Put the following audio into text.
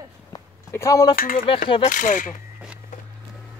Ik ga hem wel even wegslepen.